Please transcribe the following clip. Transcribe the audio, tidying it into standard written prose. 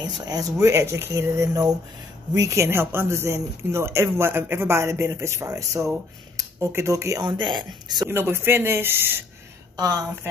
So as we're educated and know, we can help others, and you know, everybody benefits from it. So okie dokie on that. So, you know, we finish.